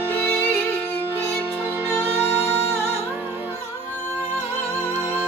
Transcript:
কিছু না।